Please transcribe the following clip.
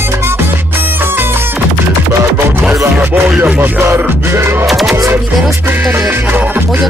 Esta noche la voy a pasar. Sonideros.net, apoyo.